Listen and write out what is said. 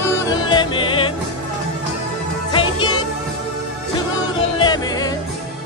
The limit. Take it to the limit.